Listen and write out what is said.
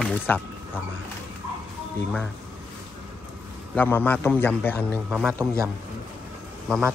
หมูสับเอามา ดีมาก เรามาม่าต้มยำไปอันหนึ่งมาม่าต้มยำ มาม่า